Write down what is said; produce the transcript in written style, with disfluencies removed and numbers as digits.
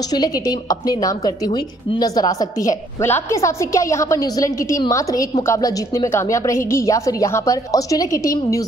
Australia की team अपने नाम करती हुई नजर आ सकती है। वेल, आपके हिसाब से क्या यहाँ पर न्यूजीलैंड की टीम मात्र एक मुकाबला जीतने में कामयाब रहेगी या फिर यहाँ पर ऑस्ट्रेलिया की टीम।